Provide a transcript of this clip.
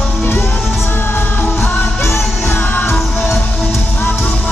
Get loud, I get louder.